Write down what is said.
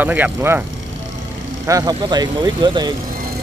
Nó gạch quá ha, không có tiền mà biết rửa tiền.